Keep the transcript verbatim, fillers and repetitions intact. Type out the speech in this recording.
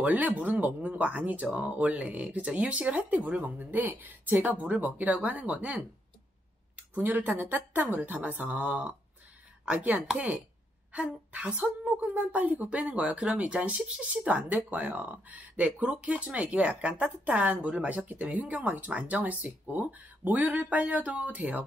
원래 물은 먹는 거 아니죠. 원래. 그죠? 이유식을 할 때 물을 먹는데 제가 물을 먹이라고 하는 거는 분유를 타는 따뜻한 물을 담아서 아기한테 한 다섯 모금만 빨리고 빼는 거예요. 그러면 이제 한 십 씨씨도 안 될 거예요. 네, 그렇게 해주면 아기가 약간 따뜻한 물을 마셨기 때문에 횡격막이 좀 안정할 수 있고, 모유를 빨려도 돼요.